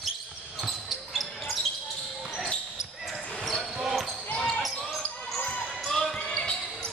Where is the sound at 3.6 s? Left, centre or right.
Centre.